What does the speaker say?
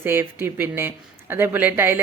Safety പിന്ന്, അതേപോലെ.